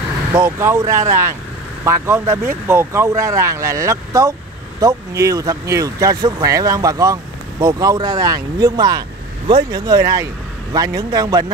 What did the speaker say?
Bồ câu ra ràng, bà con ta biết bồ câu ra ràng là rất tốt, tốt nhiều thật nhiều cho sức khỏe của bà con. Bồ câu ra ràng, nhưng mà với những người này và những căn bệnh.